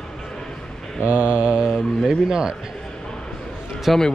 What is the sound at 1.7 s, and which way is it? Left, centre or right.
Speech, centre.